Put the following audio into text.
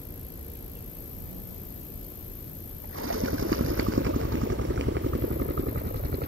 (no speech)